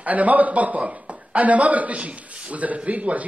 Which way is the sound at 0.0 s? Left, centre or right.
Right.